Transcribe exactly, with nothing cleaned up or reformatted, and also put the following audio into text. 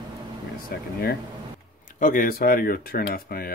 Give me a second here. Okay, so I had to go turn off my